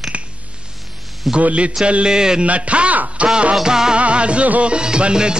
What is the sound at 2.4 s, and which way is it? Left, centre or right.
Speech, right.